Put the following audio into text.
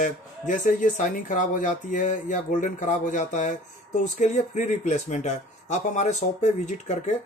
जैसे ये शाइनिंग ख़राब हो जाती है या गोल्डन ख़राब हो जाता है तो उसके लिए फ्री रिप्लेसमेंट है। आप हमारे शॉप पे विजिट करके।